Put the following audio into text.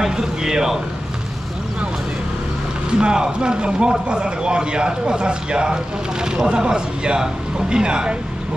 足贵的哦。这摆哦，这摆两块130外去啊，130啊，130、140啊，1公斤啊。